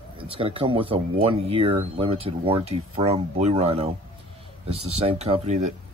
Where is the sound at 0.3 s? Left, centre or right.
Centre.